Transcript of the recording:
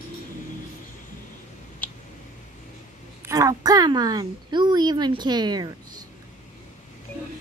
Oh, come on. Who even cares?